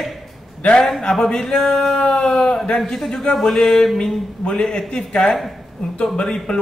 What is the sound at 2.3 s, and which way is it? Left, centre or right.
Speech, centre.